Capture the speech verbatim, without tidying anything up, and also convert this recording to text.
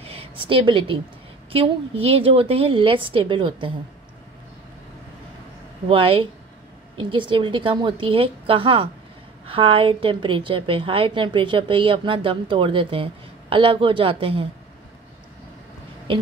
Stability, क्यों ये जो होते हैं लेस स्टेबल होते हैं? वाई इनकी स्टेबिलिटी कम होती है? कहाँ? हाई टेम्परेचर पे। हाई टेम्परेचर पे ये अपना दम तोड़ देते हैं, अलग हो जाते हैं।